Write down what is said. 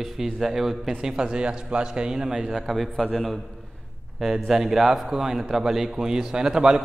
Eu pensei em fazer arte plástica ainda, mas acabei fazendo design gráfico, ainda trabalhei com isso, ainda trabalho.